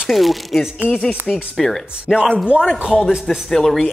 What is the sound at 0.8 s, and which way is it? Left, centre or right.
Speech, left.